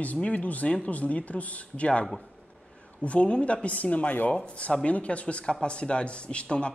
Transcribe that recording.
2.200 litros de água. O volume da piscina maior, sabendo que as suas capacidades estão na